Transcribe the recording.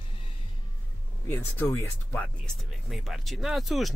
Więc tu jest ładnie z tym jak najbardziej. No a cóż,